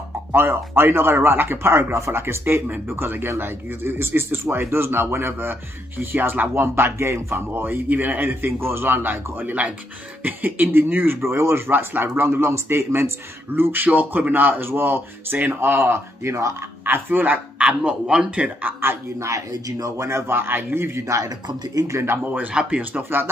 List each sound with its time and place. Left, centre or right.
0.3 s speech: right
13.6 s speech: right
16.8 s speech: right
17.6 s a man's voice: centre
18.7 s a woman's voice: right
21.0 s speech: right
21.9 s speech: right
22.5 s speech: centre
23.0 s speech: right